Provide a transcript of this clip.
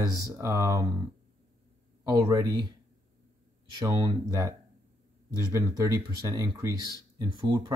Has already shown that there's been a 30% increase in food prices.